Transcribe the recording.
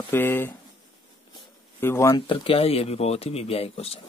पे विभवांतर क्या है, ये भी बहुत ही वीवीआई क्वेश्चन।